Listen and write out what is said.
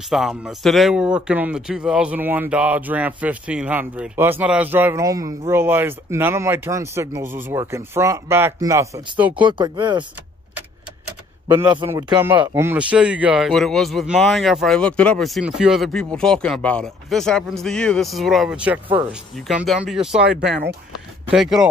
Thomas. Today we're working on the 2001 Dodge Ram 1500. Last night I was driving home and realized none of my turn signals was working. Front, back, nothing. It still click like this, but nothing would come up. I'm going to show you guys what it was with mine. After I looked it up, I've seen a few other people talking about it. If this happens to you, this is what I would check first. You come down to your side panel, take it off.